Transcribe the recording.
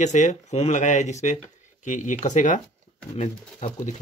से फोम लगाया है जिसपे कि ये कसेगा, मैं आपको दिखा।